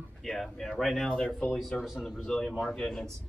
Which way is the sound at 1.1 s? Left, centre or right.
Centre.